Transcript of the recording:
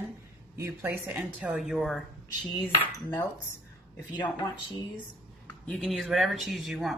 You place it until your cheese melts. If you don't want cheese, you can use whatever cheese you want.